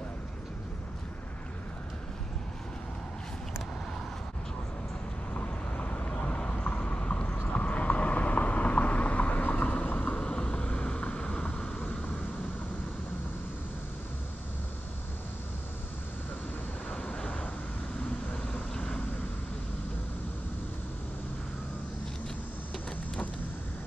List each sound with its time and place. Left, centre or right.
5.3 s vehicle: left
10.1 s vehicle: left
16.9 s vehicle: left